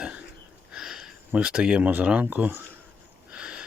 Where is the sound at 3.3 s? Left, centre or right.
Centre.